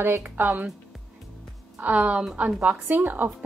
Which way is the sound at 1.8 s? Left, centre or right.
Right.